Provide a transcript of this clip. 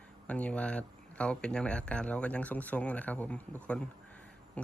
วันนี้ว่าเราเป็นยังไงอาการเราก็ยังทรงๆนะครับผมทุกคน